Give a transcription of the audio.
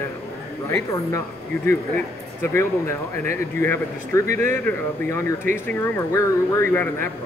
Now, right? Or not? You do. It's available now. And do you have it distributed beyond your tasting room, or where are you at in that process?